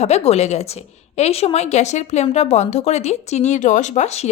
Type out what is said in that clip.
গলে গেছে। এই সময় গ্যাসের ফ্লেমটা বন্ধ করে দিয়ে চিনির রস বা।